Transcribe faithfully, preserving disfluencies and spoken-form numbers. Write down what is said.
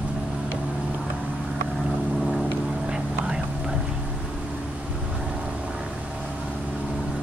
Been wild, buddy.